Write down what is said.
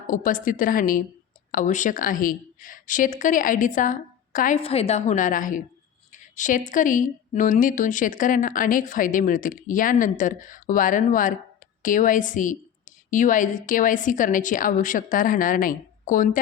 उपस्थित राहणे आवश्यक आहे. शेतकरी आयडीचा काय फायदा होणार आहे? शेतकरी नोंदणीतून शेतकऱ्यांना अनेक फायदे मिळतील. यानंतर वारंवार KYC, KYC करण्याची आवश्यकता राहणार नाही. कोणत्या?